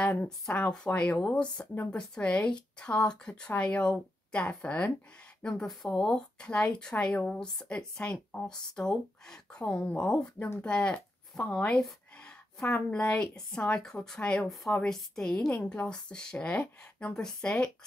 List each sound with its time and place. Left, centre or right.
0.0 s speech: centre
5.9 s a woman's voice: centre